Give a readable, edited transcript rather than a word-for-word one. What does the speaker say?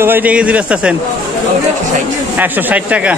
কয়টা কেজি বেচতেছেন? 160 টাকা।